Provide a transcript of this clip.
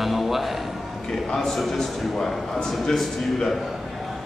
I know why. Okay, I'll suggest to you why. I'll suggest to you that.